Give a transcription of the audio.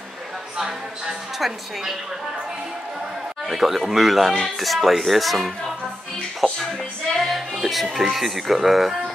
20. They've got a little Mulan display here, some pop bits and pieces. You've got the